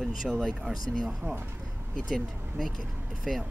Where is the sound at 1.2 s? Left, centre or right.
Right.